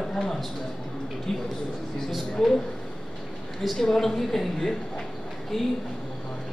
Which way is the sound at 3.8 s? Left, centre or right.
Centre.